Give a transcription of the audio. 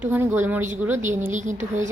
একটুখানি গোলমরিচ গুঁড়ো দিয়ে নিলেই কিন্তু হয়ে।